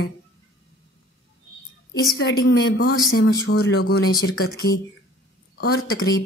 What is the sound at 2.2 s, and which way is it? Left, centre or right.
A woman's voice, left.